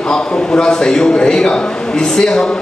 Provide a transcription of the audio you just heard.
आपको पूरा सहयोग रहेगा. इससे हम।